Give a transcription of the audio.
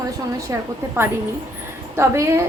সঙ্গে শেয়ার করতে পারিনি। তবে।